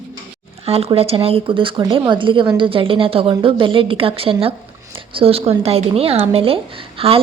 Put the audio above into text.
ಹಾಲು ಕೂಡ ಚೆನ್ನಾಗಿ ಕುದಿಸ್ಕೊಂಡೆ. ಮೊದಲಿಗೆ ಒಂದು ಜರಡಿನ ತೊಗೊಂಡು ಬೆಲ್ಲದ ಡಿಕಾಕ್ಷನ್ನ ಸೋಸ್ಕೊತಾ ಇದ್ದೀನಿ. ಆಮೇಲೆ ಹಾಲು.